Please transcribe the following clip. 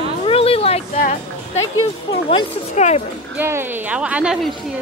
Really like that. Thank you for one subscriber. Yay, I know who she is.